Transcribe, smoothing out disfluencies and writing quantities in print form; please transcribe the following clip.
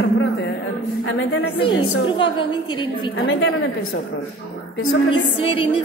Pronto, a mãe dela é que não Sim, isso pensou. Provavelmente era inevitável. A mãe dela não pensou, pronto. Pensou para Isso era inevitável.